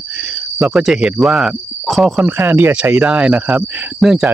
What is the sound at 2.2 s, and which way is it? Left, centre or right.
Speech, right.